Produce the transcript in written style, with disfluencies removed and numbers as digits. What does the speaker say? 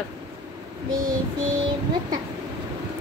B से बतख।